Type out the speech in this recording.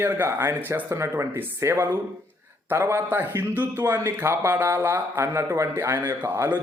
ఆయన చేస్తున్నటువంటి సేవలు, తర్వాత హిందుత్వాన్ని కాపాడాలా అన్నటువంటి ఆయన యొక్క ఆలోచన.